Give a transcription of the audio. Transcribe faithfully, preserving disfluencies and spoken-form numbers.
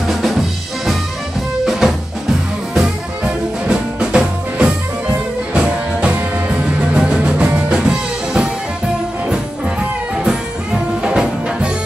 (no speech)